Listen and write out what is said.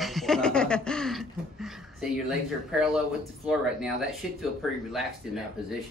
See, your legs are parallel with the floor right now. That should feel pretty relaxed in that position.